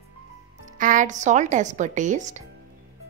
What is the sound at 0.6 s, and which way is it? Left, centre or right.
Speech, centre.